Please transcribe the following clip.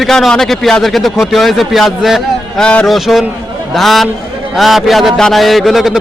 কারণে অনেকে পেঁয়াজের কিন্তু ক্ষতি হয়েছে। পেঁয়াজ, রসুন, ধান, পেঁয়াজের দানা এগুলো কিন্তু।